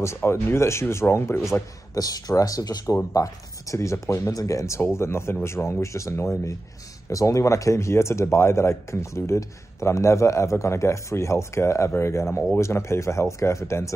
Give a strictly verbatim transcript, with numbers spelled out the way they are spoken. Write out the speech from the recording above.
Was, I knew that she was wrong, but it was like the stress of just going back to these appointments and getting told that nothing was wrong was just annoying me. It was only when I came here to Dubai that I concluded that I'm never ever gonna get free healthcare ever again. I'm always gonna pay for healthcare, for dentists.